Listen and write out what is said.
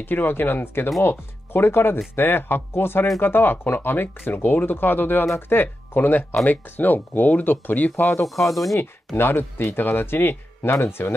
きるわけなんですけども、これからですね、発行される方は、このアメックスのゴールドカードではなくて、このね、アメックスのゴールドプリファードカードになるっていった形になるんですよね。